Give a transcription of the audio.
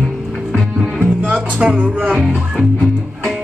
And I turn around.